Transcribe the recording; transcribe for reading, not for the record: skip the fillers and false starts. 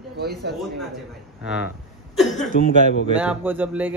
कोई सच नहीं। हाँ, तुम गायब हो गए। मैं आपको जब लेके।